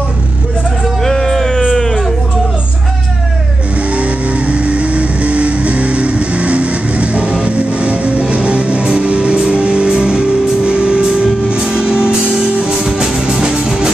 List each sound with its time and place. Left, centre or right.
1.0 s a sound: centre
3.9 s vehicle: right
11.6 s music: right